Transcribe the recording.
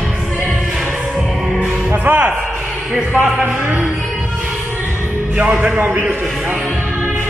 Das war's. Viel Spaß beim Üben. Ja, und können wir auch ein Video schicken, ne?